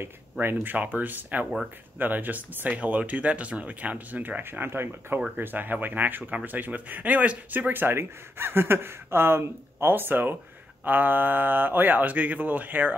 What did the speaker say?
random shoppers at work that I just say hello to. That doesn't really count as interaction. I'm talking about coworkers I have like an actual conversation with. Anyways, super exciting. Also, oh yeah, I was gonna give a little hair